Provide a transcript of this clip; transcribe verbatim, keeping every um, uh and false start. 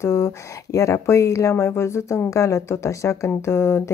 iar apoi le-am mai văzut în gală tot așa când.